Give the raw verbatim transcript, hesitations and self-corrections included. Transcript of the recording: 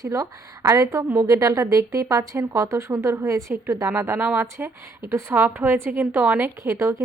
আর এই তো মুগের ডালটা দেখতেই পাচ্ছেন কত সুন্দর হয়েছে, একটু দানা দানাও আছে, একটু সফট হয়েছে কিন্তু অনেক, খেতেও।